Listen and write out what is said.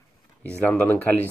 İzlanda'nın kalecisi.